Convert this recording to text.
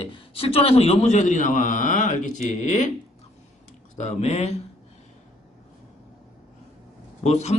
실전에서 이런 문제들이 나와. 알겠지? 그 다음에 뭐